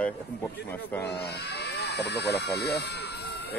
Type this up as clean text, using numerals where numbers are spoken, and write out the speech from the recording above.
Έχουμε υπόψη μας τα πρωτόκολλα ασφαλείας.